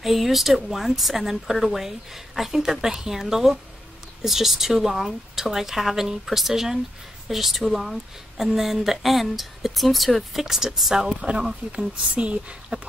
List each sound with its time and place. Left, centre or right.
0.0 s speech: centre; by 12.7 s right